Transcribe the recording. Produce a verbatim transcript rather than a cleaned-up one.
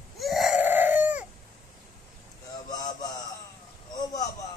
বাবা, ও বাবা।